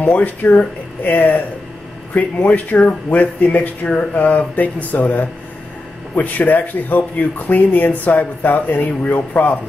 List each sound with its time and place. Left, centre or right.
0.0 s speech: left